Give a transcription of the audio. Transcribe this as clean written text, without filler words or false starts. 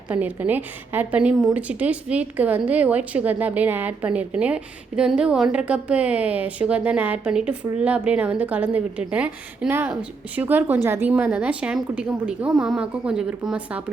பண்ணியிருக்கேனே. Add பண்ணி முடிச்சுட்டு ஸ்வீட்க்கு வந்து ஒயிட் சுகர் தான் அப்படியே நான் ஆட் பண்ணியிருக்கேனே. இது வந்து 1.5 கப்பு சுகர் தான் நான் ஆட் பண்ணிவிட்டு ஃபுல்லாக அப்படியே நான் வந்து கலந்து விட்டுட்டேன். ஏன்னா சுகர் கொஞ்சம் அதிகமாக இருந்தால் தான் ஷாம் குட்டிக்கும் பிடிக்கும், மாமாவுக்கும் கொஞ்சம் விருப்பமாக சாப்பிடுவாங்க.